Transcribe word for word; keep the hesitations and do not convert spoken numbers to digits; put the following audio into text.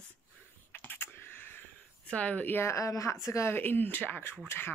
So yeah, um, I had to go into actual town.